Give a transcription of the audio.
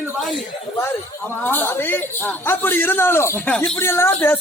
அப்படி இருந்தாலும் இப்படி எல்லாம் பேச.